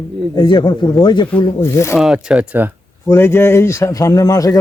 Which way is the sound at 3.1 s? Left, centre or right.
Left.